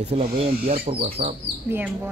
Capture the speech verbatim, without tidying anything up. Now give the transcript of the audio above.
Se la voy a enviar por WhatsApp. Bien bonito.